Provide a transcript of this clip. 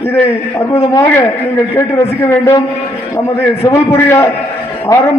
இதை அற்புதமாக நீங்கள் கேட்டு ரசிக்க வேண்டும். நமது செவல்பொறியார் ஆரம்ப.